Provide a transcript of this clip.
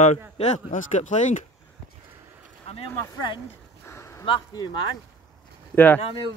So yeah, let's get playing. I'm here with my friend, Matthew, man. Yeah. And I'm here with